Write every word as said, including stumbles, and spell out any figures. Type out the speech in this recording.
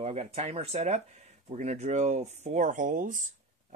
I've got a timer set up. We're gonna drill four holes.